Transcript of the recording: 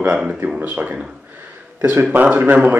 कारणले त्यो हुन सकेन। त्यसपछि 5 रुपियाँमा।